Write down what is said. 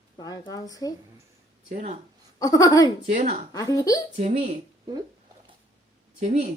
빨간색? 재나. 재나. 아니? 재미. 응? 재미.